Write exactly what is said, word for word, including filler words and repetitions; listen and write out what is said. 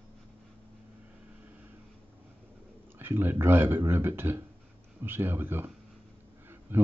I should let it dry a bit, a bit to, we'll see how we go.